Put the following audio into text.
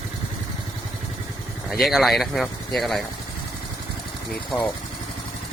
แยกอะไรนะพี่น้องแยกอะไรครับ มีท่อ